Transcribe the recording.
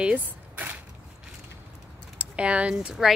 And right